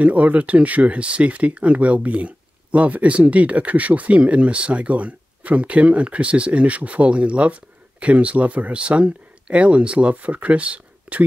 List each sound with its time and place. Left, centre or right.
0.0 s speech: right